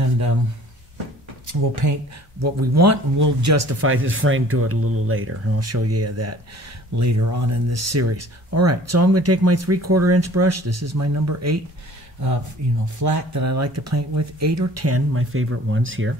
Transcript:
And we'll paint what we want, and we'll justify this frame to it a little later. And I'll show you that later on in this series. All right, so I'm going to take my 3/4 inch brush. This is my number 8, flat that I like to paint with, 8 or 10, my favorite ones here.